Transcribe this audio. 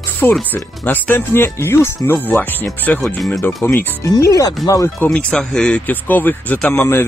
Twórcy. Następnie już, no właśnie, przechodzimy do komiksu. I nie jak w małych komiksach kioskowych, że tam mamy